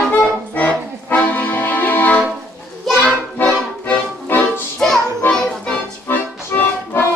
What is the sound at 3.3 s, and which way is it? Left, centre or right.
Music, left.